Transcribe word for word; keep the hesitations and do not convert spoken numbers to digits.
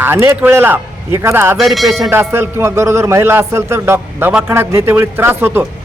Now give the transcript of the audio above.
अनेक वेळेला एखादा आजारी पेशंट असेल किंवा गरोदर महिला असेल तर डॉ दवाखान्यात नेतेवेळी त्रास होतो.